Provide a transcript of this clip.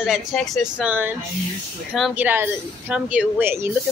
That Texas sun. Come get out, come get wet. You looking